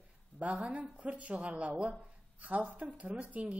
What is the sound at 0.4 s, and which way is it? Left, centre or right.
A woman's voice, right.